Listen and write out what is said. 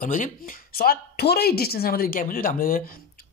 भनेपछि थोरै डिस्टेन्समा मात्रै ग्याप हुन्छ। हामीले।